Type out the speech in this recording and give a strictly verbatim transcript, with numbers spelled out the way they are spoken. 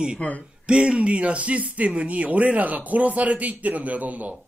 はい。便利なシステムに俺らが殺されていってるんだよ、どんどん。